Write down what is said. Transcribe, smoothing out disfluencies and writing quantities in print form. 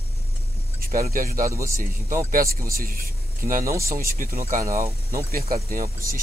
Espero ter ajudado vocês. Então eu peço que vocês que ainda não são inscritos no canal, não perca tempo, se